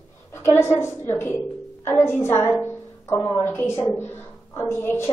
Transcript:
Los que hablan sin saber, como los que dicen One Direction.